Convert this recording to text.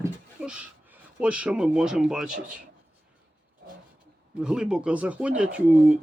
Тож, ось що ми можемо бачити. Глибоко заходять у